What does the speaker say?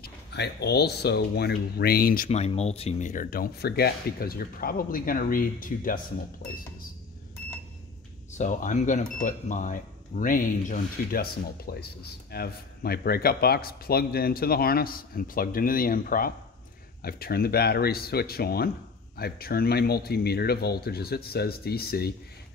I also want to range my multimeter. Don't forget, because you're probably going to read two decimal places. So I'm going to put my range on two decimal places. I have my breakout box plugged into the harness and plugged into the mProp. I've turned the battery switch on. I've turned my multimeter to voltage as it says DC.